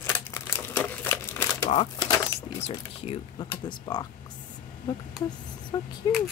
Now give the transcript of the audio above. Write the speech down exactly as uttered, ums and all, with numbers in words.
Box. These are cute. Look at this box. Look at this. So cute.